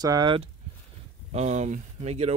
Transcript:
Side. Let me get